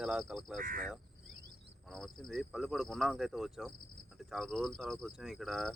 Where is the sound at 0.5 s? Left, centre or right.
Right.